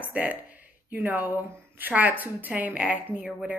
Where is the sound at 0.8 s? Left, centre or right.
Right.